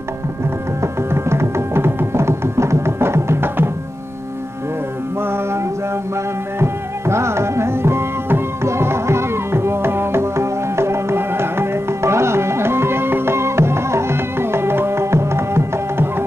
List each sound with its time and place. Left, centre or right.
1.1 s music: right
5.2 s music: right